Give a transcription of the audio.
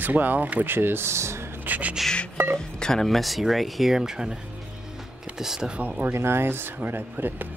As well, which is kind of messy right here. I'm trying to get this stuff all organized. Where'd I put it?